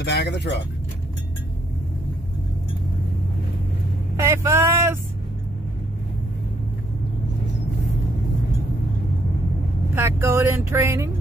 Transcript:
The back of the truck. Hey, Fuzz! Pack goat in training.